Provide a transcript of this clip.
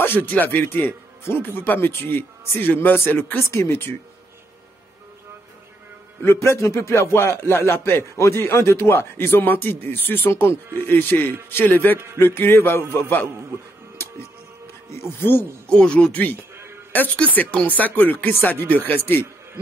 Je dis la vérité. Vous ne pouvez pas me tuer. Si je meurs, c'est le Christ qui me tue. Le prêtre ne peut plus avoir la paix. On dit 1, 2, 3. Ils ont menti sur son compte. Et chez l'évêque, le curé va. Vous, aujourd'hui, est-ce que c'est comme ça que le Christ a dit de rester?